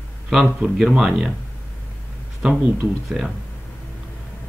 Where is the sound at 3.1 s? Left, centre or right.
Centre.